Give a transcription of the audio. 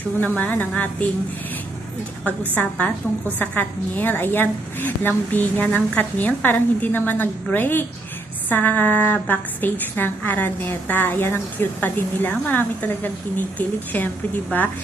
Naman ang ating pag-usapan tungkol sa KathNiel. Ayan, lambingan ng KathNiel. Parang hindi naman nag-break sa backstage ng Araneta. Ayan, ang cute pa din nila. Marami talagang kinikilig, syempre, di ba?